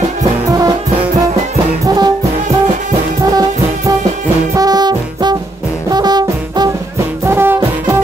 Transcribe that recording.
(no speech)